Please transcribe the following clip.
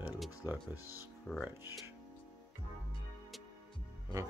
That looks like a scratch.